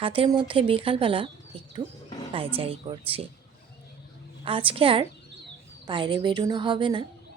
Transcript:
হাতের মধ্যে বিকালবেলা একটু পায়চারি করছি। আজকে আর বাইরে বেরোনো হবে না।